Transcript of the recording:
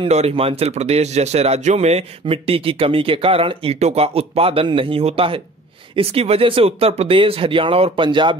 और हिमाचल प्रदेश जैसे राज्यों में मिट्टी की कमी के कारण ईंटों का उत्पादन नहीं होता है। इसकी वजह से उत्तर प्रदेश, हरियाणा और पंजाब।